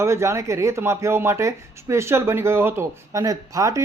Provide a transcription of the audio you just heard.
હવે જાણે કે રેત માફિયાઓ માટે સ્પેશિયલ બની ગયો હતો અને ફાટી.